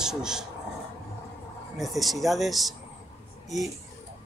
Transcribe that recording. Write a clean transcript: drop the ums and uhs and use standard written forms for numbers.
Sus necesidades y.